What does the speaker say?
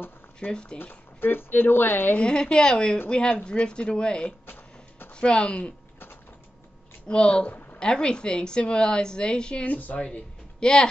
Drifting. Drifted away. Yeah, we have drifted away from, well, everything. Civilization. Society. Yeah.